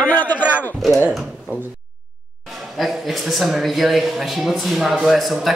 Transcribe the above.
Máme na to právo. Je. Tak, jak jste sami viděli, naši mocní mágové jsou tak.